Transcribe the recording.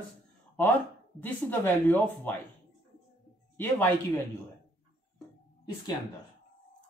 और this is the value of y, ये y की वैल्यू है इसके अंदर।